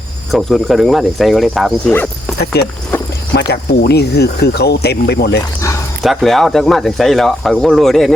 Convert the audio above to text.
90 91มาจากไสก็เลยถามที่ ถ้าเกิดมาจากปู่นี่คือเขาเต็มไปหมดเลย จักแล้วจักมาจากไสแล้วข่อยก็บ่รู้เด้